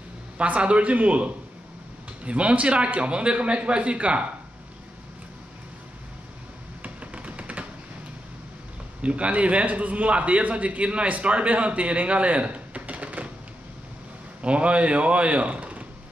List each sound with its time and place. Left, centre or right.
0.4 s a man's voice: right
6.8 s music: right
9.0 s a man's voice: right
14.4 s a man's voice: right